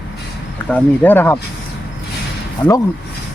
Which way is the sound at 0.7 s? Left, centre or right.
Centre.